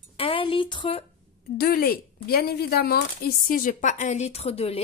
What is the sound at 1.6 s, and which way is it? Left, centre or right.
Speech, left.